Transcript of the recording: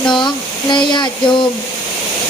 น้องและญาติโยม